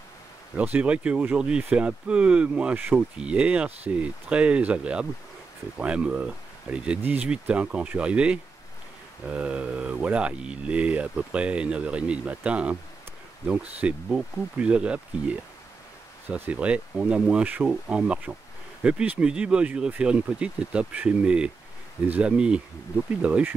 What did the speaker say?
Alors c'est vrai qu'aujourd'hui il fait un peu moins chaud qu'hier, c'est très agréable. Il fait quand même, allez, il faisait 18 hein, quand je suis arrivé. Voilà, il est à peu près 9h30 du matin, hein. Donc c'est beaucoup plus agréable qu'hier. Ça c'est vrai, on a moins chaud en marchant. Et puis ce midi, bah, j'irai faire une petite étape chez mes amis d'Au-Puy-de-la-Vaille. Je suis